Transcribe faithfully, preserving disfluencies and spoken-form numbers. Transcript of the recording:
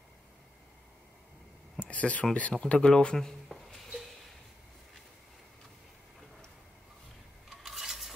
Es ist schon ein bisschen runtergelaufen.